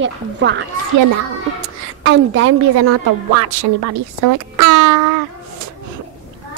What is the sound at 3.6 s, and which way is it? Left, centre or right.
Speech, right.